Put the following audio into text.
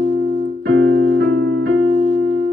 (no speech)